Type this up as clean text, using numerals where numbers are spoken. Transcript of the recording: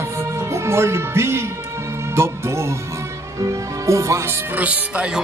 У мольбі до Бога. У вас вростає.